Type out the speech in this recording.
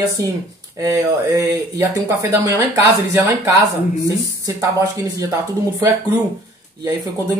Assim, ia ter um café da manhã lá em casa, eles iam lá em casa. Você tava, acho que nesse dia tava todo mundo, foi a crew. E aí foi quando eu